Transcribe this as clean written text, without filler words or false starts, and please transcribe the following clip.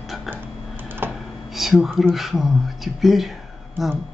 Так, все хорошо. Теперь нам